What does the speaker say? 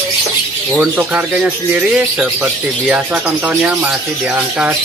Untuk harganya sendiri seperti biasa kawan-kawan ya, masih di angka